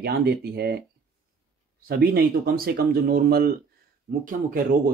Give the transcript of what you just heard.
ज्ञान देती है। सभी नहीं तो कम से कम जो नॉर्मल मुख्य मुख्य रोग।